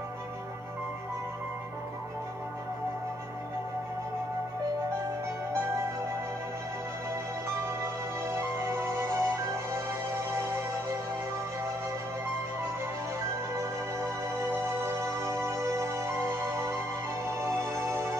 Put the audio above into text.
(no speech)